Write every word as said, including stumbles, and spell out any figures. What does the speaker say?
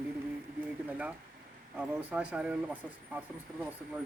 ഇന്ത്യയിൽ ഉപ- ഉപയോഗിക്കുന്ന എല്ലാ ആ, വ്യവസായശാലകളിലും അസ അസംസ്കൃത വസ്തുക്കൾ.